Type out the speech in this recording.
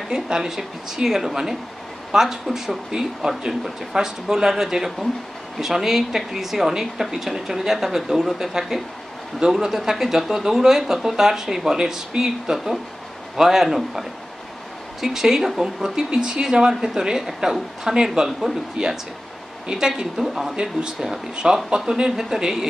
থাকে, তাহলে সে পিছিয়ে গেল মানে 5 ফুট শক্তি অর্জন করছে। ফাস্ট বোলাররা যেরকম বেশ অনেকটা ক্রিজে অনেকটা পিছনে চলে যায়, তারপর দৌড়তে থাকে দৌড়তে থাকে, যত দৌড়োয় তত তার সেই বলের স্পিড তত ভয়ানক হয়। ঠিক সেই রকম প্রতি পিছিয়ে যাওয়ার ভেতরে একটা উত্থানের গল্প লুকিয়ে আছে। এটা কিন্তু আমাদের বুঝতে হবে। সব পতনের ভেতরেই।